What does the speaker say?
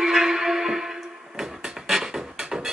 (no speech)